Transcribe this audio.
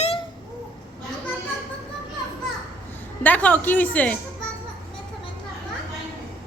দেখো কি হইছে।